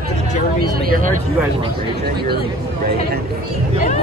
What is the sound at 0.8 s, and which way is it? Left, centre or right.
Speech, right.